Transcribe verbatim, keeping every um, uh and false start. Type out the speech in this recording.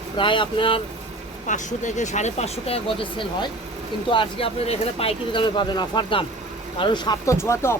প্রায় আপনার পাঁচশো থেকে সাড়ে পাঁচশো টাকা গজের সেল হয়, কিন্তু আজকে আপনারা এখানে পাইকারি দামে পাবেন, অফার দাম, কারণ সাতশো ছোঁয়াতে।